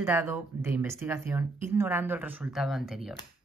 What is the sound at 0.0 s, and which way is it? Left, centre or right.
Speech, centre.